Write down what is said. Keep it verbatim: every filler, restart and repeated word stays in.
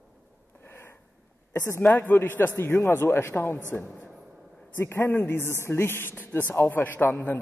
Es ist merkwürdig, dass die Jünger so erstaunt sind. Sie kennen dieses Licht des Auferstandenen.